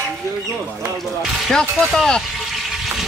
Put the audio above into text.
শেষ কথা।